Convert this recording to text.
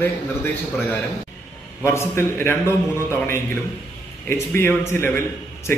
നിർദ്ദേശപ്രകാരം വർഷത്തിൽ രണ്ടോ മൂന്നോ തവണയെങ്കിലും HbA1c level check.